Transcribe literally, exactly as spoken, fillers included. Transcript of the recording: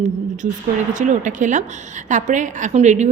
Juice করে রেখেছিলো, ওটা খেলাম। তারপরে এখন রেডি।